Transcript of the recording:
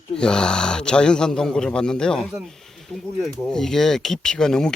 야, 자연산 동굴을 봤는데요. 자연산 동굴이야 이거. 이게 깊이가 너무.